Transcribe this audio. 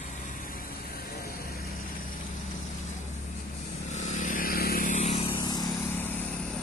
(no speech)